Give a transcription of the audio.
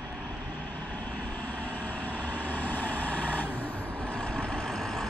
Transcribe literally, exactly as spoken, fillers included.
(no speech)